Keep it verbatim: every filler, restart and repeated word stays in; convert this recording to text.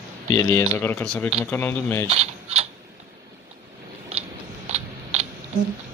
Beleza, agora eu quero saber como é que é o nome do médico.